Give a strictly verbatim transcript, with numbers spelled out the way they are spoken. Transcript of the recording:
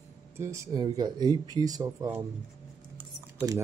This, and we got eight piece of um, banana.